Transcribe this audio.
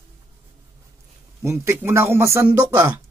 Muntik mo na akong masandok ah.